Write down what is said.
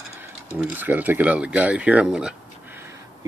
And we just got to take it out of the guide here. I'm going to